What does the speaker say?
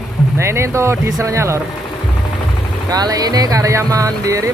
Nah, ini untuk dieselnya lor. Kali ini Karya Mandiri.